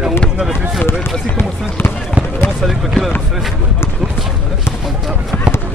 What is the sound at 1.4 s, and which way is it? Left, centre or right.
Speech, left.